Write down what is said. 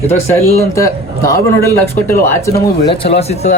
ಇದ್ರ ಸೆಲ್ ಅಂತ ನಾವೇ ನೋಡಿಲ್ಲ, ಲಕ್ಷ ಕೊಟ್ಟಿಲ್ಲ. ವಾಚ್ ನಮಗೆ ಬೀಳಕ್ ಚಲೋ ಅನ್ಸಿತ್ತದ.